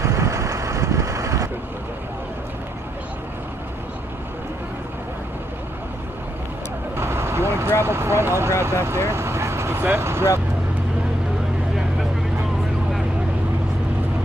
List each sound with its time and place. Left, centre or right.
0.0 s vehicle: right
7.0 s vehicle: right
7.8 s speech: right